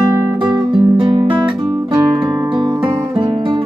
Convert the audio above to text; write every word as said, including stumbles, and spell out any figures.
(no speech)